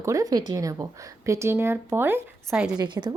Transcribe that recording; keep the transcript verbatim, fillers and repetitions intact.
করে ফেটিয়ে নেব। ফেটিয়ে নেওয়ার পরে সাইডে রেখে দেবো।